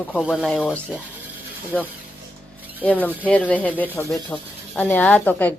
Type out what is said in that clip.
પંખો બનાવ્યો છે, જો એમને ફેરવે હે બેઠો બેઠો. અને આ તો કંઈક.